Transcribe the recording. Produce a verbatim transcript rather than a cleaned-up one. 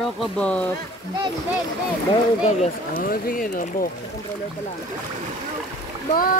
Baroko Bok. Den, den, den. Baroko goggles. Ah, sige na, Bok. Bo.